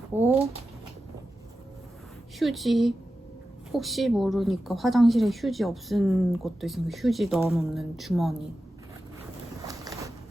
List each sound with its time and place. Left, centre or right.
0.1 s speech: centre
2.4 s a woman's voice: centre
9.6 s a sound: centre